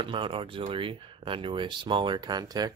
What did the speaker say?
Mount auxiliary onto a smaller contact.